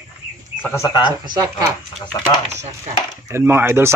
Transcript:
Saka-saka. Saka-saka. Saka-saka. Saka. Yan mga idol.